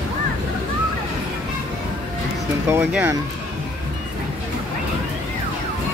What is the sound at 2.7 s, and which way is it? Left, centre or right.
Speech, centre.